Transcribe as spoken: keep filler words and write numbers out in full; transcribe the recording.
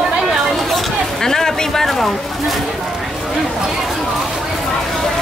អាហ្នឹងឲ្យពីរម៉ឺនបង។